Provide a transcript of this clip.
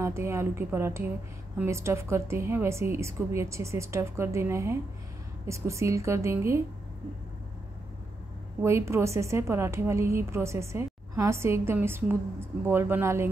बनाते हैं, आलू के पराठे हम स्टफ़ करते हैं, वैसे ही इसको भी अच्छे से स्टफ़ कर देना है। इसको सील कर देंगे। वही प्रोसेस है, पराठे वाली ही प्रोसेस है। हाथ से एकदम स्मूथ बॉल बना लेंगे।